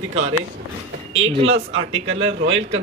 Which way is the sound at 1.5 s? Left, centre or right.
Right.